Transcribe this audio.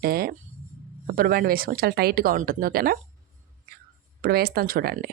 Rubber band వేసుకొని చాలా టైట్గా ఉంటుంది, ఓకేనా. ఇప్పుడు వేస్తాను చూడండి.